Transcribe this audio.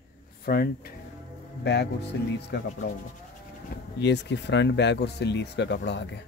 Front back और sleeves का कपड़ा होगा। ये इसकी फ्रंट बैक और स्लीव्स का कपड़ा आ गया।